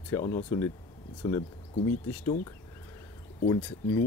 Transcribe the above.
Hier auch noch so eine Gummidichtung und nur.